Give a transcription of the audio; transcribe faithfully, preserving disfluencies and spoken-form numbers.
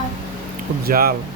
খুব জাল।